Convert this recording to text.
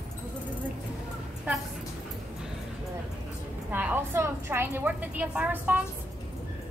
Good. Now I also am trying to work the DFR response.